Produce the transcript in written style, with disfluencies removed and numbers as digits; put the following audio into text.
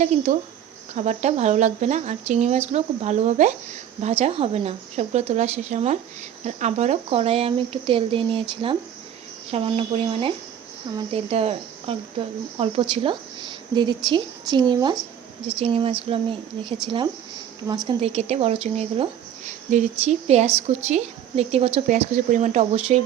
কিন্তু খাবারটা ভালো লাগবে না, আর চিংড়ি মাছগুলো খুব ভালোভাবে ভাজা হবে না। সবগুলো তোলা শেষ আমার। আর আবারও কড়াইয়ে আমি একটু তেল দিয়ে নিয়েছিলাম সামান্য পরিমাণে, আমার তেলটা অল্প ছিল। দিয়ে দিচ্ছি চিংড়ি মাছ, যে চিংড়ি মাছগুলো আমি রেখেছিলাম একটু মাঝখান থেকে কেটে বড় চিংড়িগুলো দিয়ে দিচ্ছি। পেঁয়াজ কুচি, দেখতেই পাচ্ছ পেঁয়াজ কুচির পরিমাণটা অবশ্যই।